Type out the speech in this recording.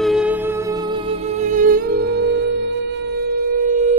(no speech)